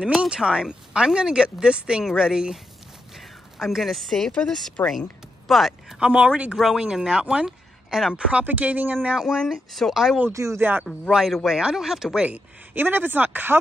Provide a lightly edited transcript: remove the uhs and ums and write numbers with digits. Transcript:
In the meantime, I'm going to get this thing ready. I'm going to save for the spring, but I'm already growing in that one and I'm propagating in that one. So I will do that right away. I don't have to wait. Even if it's not covered.